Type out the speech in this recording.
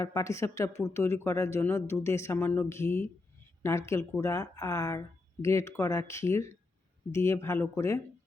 আর পাটিসাপটা পুর তৈরি করার জন্য দুধে সামান্য ঘি, নারকেল কুড়া আর গ্রেট করা ক্ষীর দিয়ে ভালো করে।